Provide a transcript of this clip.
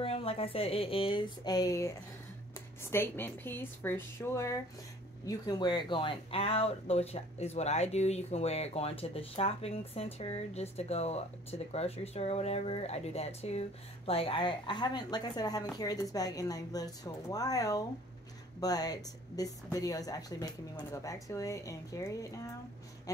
Like I said, it is a statement piece for sure. You can wear it going out, which is what I do. You can wear it going to the shopping center just to go to the grocery store or whatever. I do that too. Like I haven't, like I said, I haven't carried this bag in a little while, but this video is actually making me want to go back to it and carry it now. And